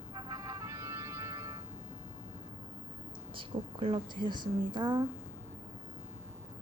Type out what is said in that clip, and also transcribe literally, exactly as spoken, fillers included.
지구클럽 되셨습니다.